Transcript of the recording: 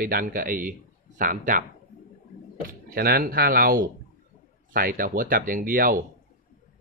ดันกับไอ้สามจับ ฉะนั้นถ้าเรา ใส่แต่หัวจับอย่างเดียว